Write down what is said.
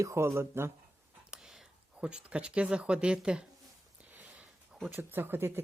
Холодно. Хочуть качки заходити. Хочуть заходити.